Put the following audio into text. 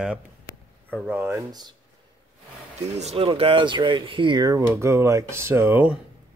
Aronds. These little guys right here will go like so.